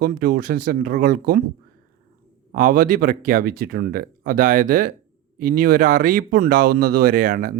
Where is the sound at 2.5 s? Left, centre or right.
Right.